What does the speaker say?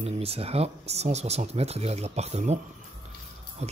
المساحة 160 متر ديال هاد l'appartement. هاد.